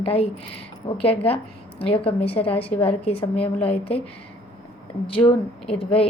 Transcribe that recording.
ఉంటాయి. ముఖ్యంగా ఈ యొక్క మేషరాశి వారికి ఈ సమయంలో అయితే జూన్ 20.